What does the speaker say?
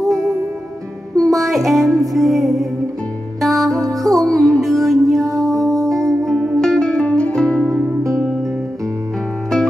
Mai em về ta không đưa nhau.